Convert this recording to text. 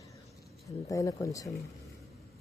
ఎంతైనా కొంచెం.